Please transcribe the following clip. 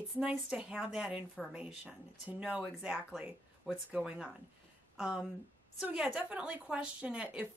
It's nice to have that information, to know exactly what's going on. So yeah, definitely question it if